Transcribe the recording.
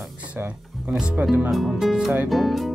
Like so. I'm going to spread them out onto the table.